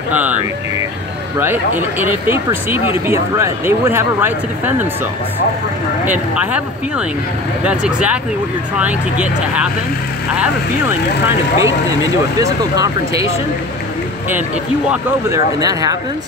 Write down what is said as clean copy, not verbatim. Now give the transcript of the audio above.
Right? And if they perceive you to be a threat, they would have a right to defend themselves. And I have a feeling that's exactly what you're trying to get to happen. I have a feeling you're trying to bait them into a physical confrontation. And if you walk over there and that happens,